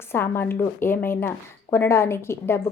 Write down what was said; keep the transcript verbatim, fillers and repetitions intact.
సామాన్లు ఏమైనా కొనడానికి డబ్బు.